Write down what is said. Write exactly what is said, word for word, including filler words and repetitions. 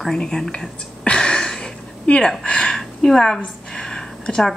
Crying again because, you know, you have a talk.